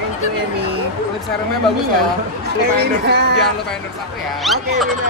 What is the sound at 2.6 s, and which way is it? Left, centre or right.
Speech, right.